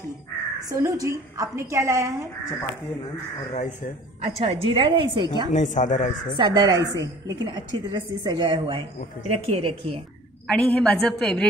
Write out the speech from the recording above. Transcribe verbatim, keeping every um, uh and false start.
सोनू जी, आपने क्या लाया है? चपाती है मैम और राइस है। अच्छा, जीरा राइस है क्या? नहीं, सादा राइस है। सादा राइस है, लेकिन अच्छी तरह से सजाया हुआ है। ओके। रखिए, रखिए। आणि हे माझं फेवरेट.